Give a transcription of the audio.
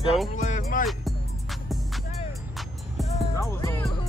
Bro. Last night. I was on.